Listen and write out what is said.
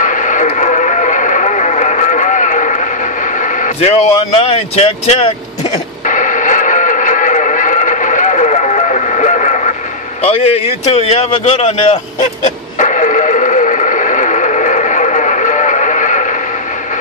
019, check, check. Oh yeah, you too. You have a good one there.